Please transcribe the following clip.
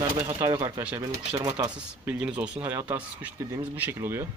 Hata yok arkadaşlar. Benim kuşlarım hatasız. Bilginiz olsun. Hani hatasız kuş dediğimiz bu şekil oluyor.